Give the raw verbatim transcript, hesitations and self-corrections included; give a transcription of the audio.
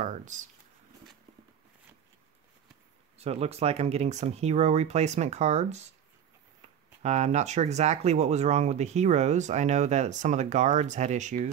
Cards. So it looks like I'm getting some hero replacement cards. I'm not sure exactly what was wrong with the heroes. I know that some of the guards had issues.